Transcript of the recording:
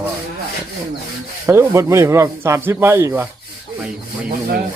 เฮ้ยเบิดมื้อนี้เพิ่นว่า30มาอีกว่ะ มาอีกลูกหนึ่ง